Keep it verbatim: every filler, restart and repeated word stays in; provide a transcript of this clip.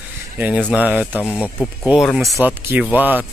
Я не знаю, там попкорны, сладкие ваты.